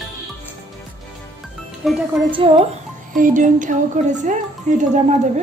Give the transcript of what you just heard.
এটা করেছে ও, এই ড্রয়িংটাও করেছে, এটা জমা দেবে।